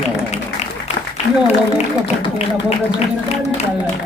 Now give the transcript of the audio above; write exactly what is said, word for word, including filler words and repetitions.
Io lo dico perché la Fondazione Carical.